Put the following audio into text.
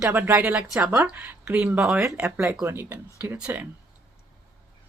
আবার ড্রাইটা লাগছে, আবার ক্রিম বা অয়েল অ্যাপ্লাই করে নেবেন, ঠিক আছে?